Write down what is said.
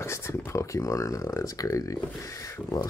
2 Pokemon or not. That's crazy. Lost.